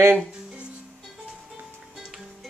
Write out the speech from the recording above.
In.